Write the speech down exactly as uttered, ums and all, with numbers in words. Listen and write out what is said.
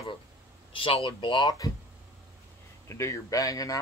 A solid block to do your banging out.